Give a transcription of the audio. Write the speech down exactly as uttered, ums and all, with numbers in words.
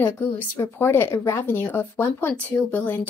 Goose reported a revenue of one point two billion.